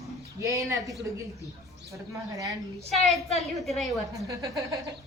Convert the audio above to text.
ये ना, तिकडं गेलती, परत माघारी आणली. शाळेत चालली होती रविवार.